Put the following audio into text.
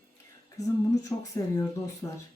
Kızım bunu çok seviyor dostlar.